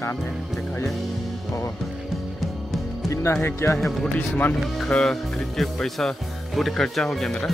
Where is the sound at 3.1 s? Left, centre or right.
Left.